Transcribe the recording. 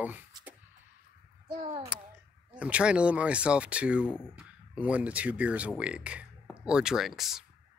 I'm trying to limit myself to 1 to 2 beers a week, or drinks.